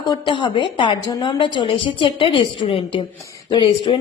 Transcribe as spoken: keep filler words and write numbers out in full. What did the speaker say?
করতে হবে, তার জন্য আমরা চলে এসেছি একটা রেস্টুরেন্টে। তো রেস্টুরেন্ট।